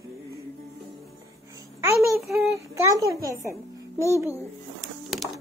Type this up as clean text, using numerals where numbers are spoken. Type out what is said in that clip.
I made her Gunga vision. Maybe.